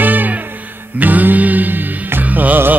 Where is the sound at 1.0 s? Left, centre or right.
Right.